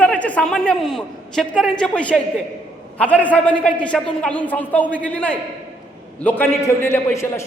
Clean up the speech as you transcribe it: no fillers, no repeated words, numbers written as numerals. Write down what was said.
सामान्य शेतकऱ्यांचे पैसे आहेत ते. हजारे साहेबांनी काही खिशातून घालून संस्था उभी केली नाही. लोकांनी ठेवलेल्या पैशाला.